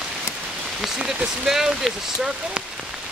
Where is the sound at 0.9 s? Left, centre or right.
Centre.